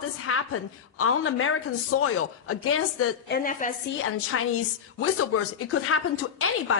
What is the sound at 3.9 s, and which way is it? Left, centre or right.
A woman's voice, left.